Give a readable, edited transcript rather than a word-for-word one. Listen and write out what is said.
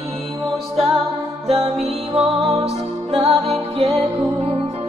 Miłość ta miłość na wiek wieków.